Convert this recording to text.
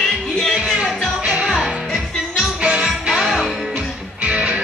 You can do it. Don't give up. If you know what I mean.